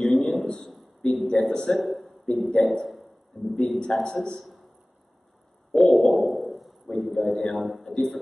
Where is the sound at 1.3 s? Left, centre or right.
Centre.